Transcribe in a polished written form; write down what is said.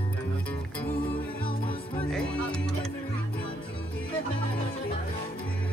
Hey.